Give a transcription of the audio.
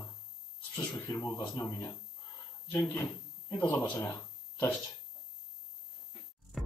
z przyszłych filmów Was nie ominie. Dzięki i do zobaczenia. Cześć!